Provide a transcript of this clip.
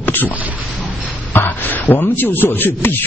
不做啊，我们就做最必须。